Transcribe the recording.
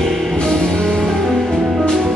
(no speech)